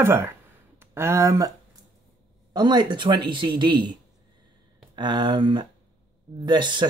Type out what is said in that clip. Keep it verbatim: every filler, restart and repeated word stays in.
However, um, unlike the twenty C D, um, this